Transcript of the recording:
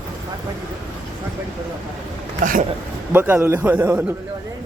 બકાલું લેવા જવાનું.